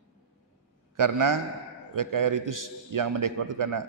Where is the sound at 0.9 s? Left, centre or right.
Right.